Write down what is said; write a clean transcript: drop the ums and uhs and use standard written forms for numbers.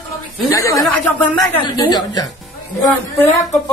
Ya, ya, ya. Ya, ya, ya.